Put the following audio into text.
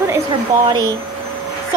Is her body.